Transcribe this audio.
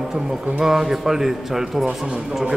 아무튼 뭐 건강하게 빨리 잘 돌아왔으면 좋겠습니다.